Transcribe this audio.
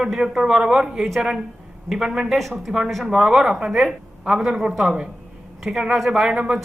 Director বরাবর, HR ডিপার্টমেন্টে, শক্তি foundation বরাবর আপনাদের আবেদন করতে হবে। ঠিকানা আছে বাড়ি নম্বর।